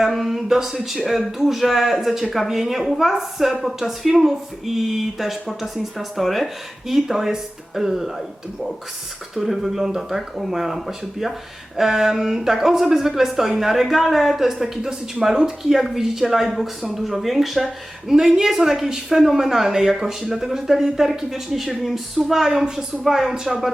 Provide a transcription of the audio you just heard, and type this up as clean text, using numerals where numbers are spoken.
Dosyć duże zaciekawienie u Was podczas filmów i też podczas Instastory. I to jest Lightbox, który wygląda tak. O, moja lampa się odbija. Tak, on sobie zwykle stoi na regale, to jest taki dosyć malutki, jak widzicie, Lightbox są dużo większe. No i nie jest on jakiejś fenomenalnej jakości, dlatego że te literki wiecznie się w nim zsuwają, przesuwają, trzeba bardzo